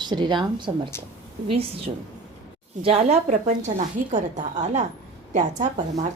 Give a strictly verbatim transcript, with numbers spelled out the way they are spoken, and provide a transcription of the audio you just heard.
श्रीराम समर्थ. वीस जून. ज्याला प्रपंच नाही करता आला त्याचा परमार्थ.